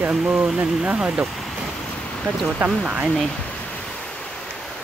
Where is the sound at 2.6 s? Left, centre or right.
Right.